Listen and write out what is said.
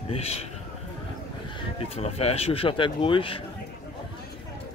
És itt van a felső sateggó is.